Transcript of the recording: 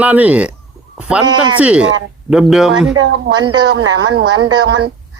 น้านี่ ฝันจังซี่ แม่น เดิม เหมือนเดิม เหมือนเดิมน่ะ มันเหมือนเดิม มัน